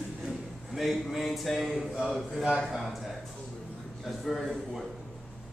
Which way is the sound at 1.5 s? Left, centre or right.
Centre.